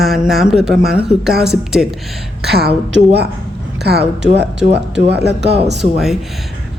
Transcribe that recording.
ณน้ำโดยประมาณก็คือ 97 ขาวจั๊วะขาวจั๊วะจั๊วะจั๊วะแล้วก็สวย